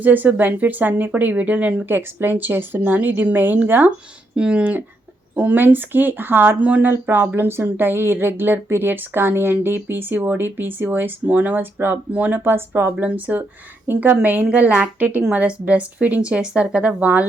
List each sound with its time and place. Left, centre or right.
0.0 s speech: right
2.0 s speech: right